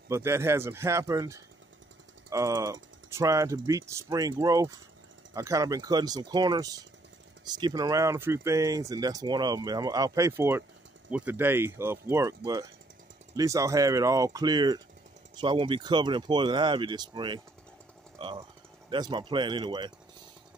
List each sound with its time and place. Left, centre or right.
0.1 s speech: centre
13.4 s speech: centre
18.9 s speech: centre